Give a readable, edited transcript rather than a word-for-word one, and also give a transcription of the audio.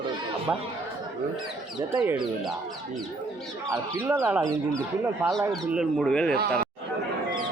అబ్బా, జత 7,000. ఆ పిల్లలు అలా ఇంత ఇంత పిల్లలు, పాలాగే పిల్లలు 3,000 చెప్తారు.